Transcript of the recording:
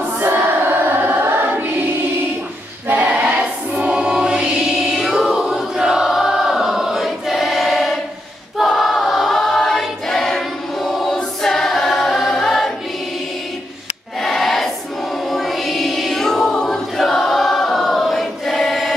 Srbi, pesmu i utrojte, pojte mu Srbi, pesmu i utrojte.